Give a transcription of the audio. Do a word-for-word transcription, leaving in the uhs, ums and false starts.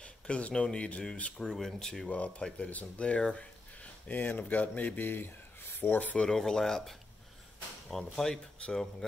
because there's no need to screw into a pipe that isn't there. And I've got maybe four foot overlap on the pipe, so I'm gonna